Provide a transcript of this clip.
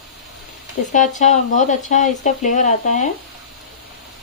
इसका अच्छा, बहुत अच्छा इसका फ्लेवर आता है।